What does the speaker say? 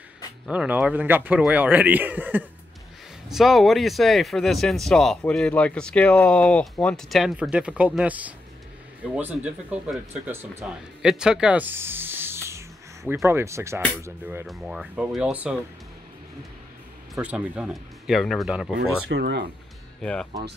I don't know, everything got put away already. So, what do you say for this install? What do you like, a scale 1 to 10 for difficultness? It wasn't difficult, but it took us some time. It took us, we probably have 6 hours into it or more. But we also, first time we've done it. Yeah, we've never done it before. We were just screwing around. Yeah. Honestly.